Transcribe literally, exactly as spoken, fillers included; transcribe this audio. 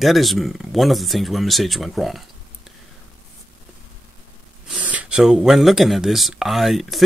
That is one of the things where Mercedes went wrong. So when looking at this, I think.